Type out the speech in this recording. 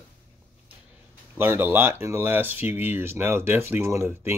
Learned a lot in the last few years, and that was definitely one of the things.